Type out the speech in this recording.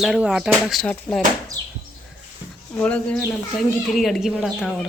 ಎಲ್ಲರೂ ಆಟ ಆಡಕ್ಕೆ ಸ್ಟಾರ್ಟ್ ಮಾಡ್ಯಾರ. ಒಳಗೆ ನಮ್ಮ ತಂಗಿ ತಿರುಗಿ ಅಡ್ಗೆ ಮಾಡತ್ತಾಳ.